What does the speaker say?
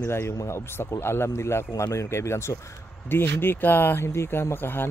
Nila yung mga obstacle, alam nila kung ano yun, kaibigan. So hindi ka makahanap.